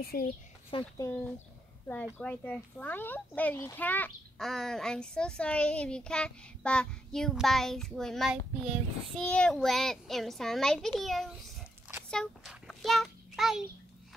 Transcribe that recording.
See something like right there flying, but if you can't, I'm so sorry if you can't, but you guys might be able to see it when in some of my videos. So yeah, bye.